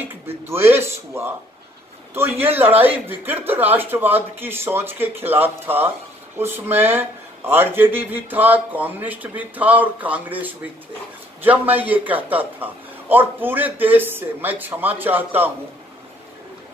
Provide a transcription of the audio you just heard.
विद्वेष हुआ, तो ये लड़ाई विकृत राष्ट्रवाद की सोच के खिलाफ था। उसमें आरजेडी भी था, कम्युनिस्ट भी था और कांग्रेस भी थे। जब मैं ये कहता था, और पूरे देश से मैं क्षमा चाहता हूं।